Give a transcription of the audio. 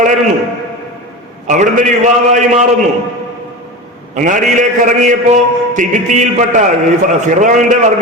വളരുന്നു. അവിടുന്ന് ഒരു യുവാവായി മാറുന്നു. അങ്ങാടിയിലേക്ക് ഇറങ്ങിയപ്പോ തിബിത്തിയിൽപ്പെട്ട ഫിർഔന്റെ